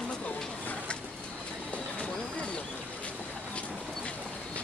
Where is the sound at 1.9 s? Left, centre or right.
Centre.